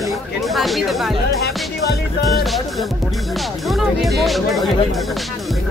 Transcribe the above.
Happy Diwali. Happy Diwali, sir. No, we are going.